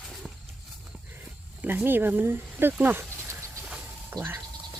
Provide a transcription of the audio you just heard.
หลังนี้ว่ามันลึกเนาะ กว่า